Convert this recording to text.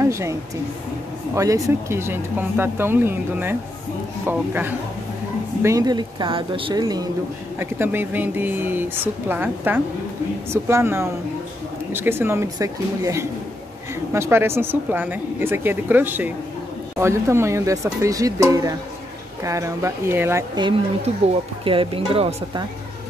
Gente, olha isso aqui, gente, como tá tão lindo, né? Foca. Bem delicado, achei lindo. Aqui também vende suplá, tá? Suplá não. Esqueci o nome disso aqui, mulher. Mas parece um suplá, né? Esse aqui é de crochê. Olha o tamanho dessa frigideira. Caramba, e ela é muito boa, porque ela é bem grossa, tá?